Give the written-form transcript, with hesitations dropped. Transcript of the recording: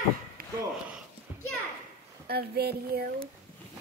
Go. A video.